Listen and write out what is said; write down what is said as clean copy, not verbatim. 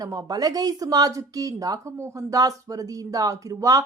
ನಮ್ಮ ಬಲಗೈ ಸಮಾಜಕ್ಕೆ ನಾಗಮೋಹನ್ ದಾಸ್ ವರದಿಯಿಂದ ಆಗಿರುವ.